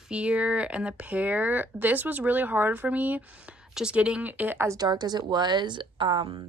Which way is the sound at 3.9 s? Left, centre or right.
Centre.